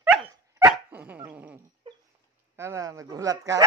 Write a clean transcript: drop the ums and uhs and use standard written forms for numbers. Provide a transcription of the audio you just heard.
Ano, nagulat ka?